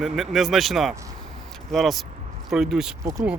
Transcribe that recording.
Незначна. Зараз пройдусь по кругу.